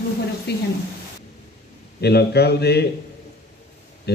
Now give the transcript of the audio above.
Flujo de oxígeno. El alcalde.